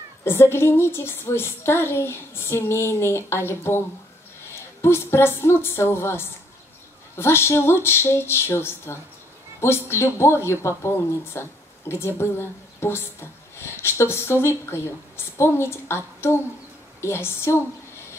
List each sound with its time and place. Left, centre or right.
0.2 s speech: left